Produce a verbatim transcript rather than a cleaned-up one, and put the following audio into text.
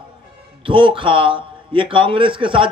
धोखा, ये कांग्रेस के साथ।